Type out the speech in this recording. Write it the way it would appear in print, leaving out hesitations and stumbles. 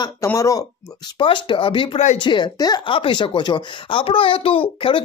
તમારો સ્પષ્ટ અભિપ્રાય છે તે આપી શકો છો. આપણો હેતુ ખેડૂત